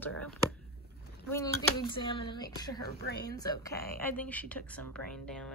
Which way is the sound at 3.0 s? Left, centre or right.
Left.